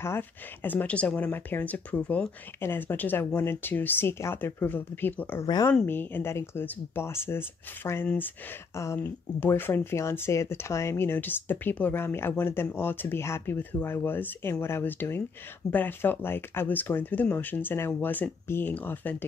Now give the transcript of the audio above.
Path, as much as I wanted my parents' approval and as much as I wanted to seek out the approval of the people around me, and that includes bosses, friends, boyfriend, fiance at the time, just the people around me. I wanted them all to be happy with who I was and what I was doing. But I felt like I was going through the motions and I wasn't being authentic.